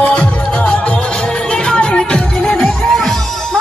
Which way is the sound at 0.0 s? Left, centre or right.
Centre.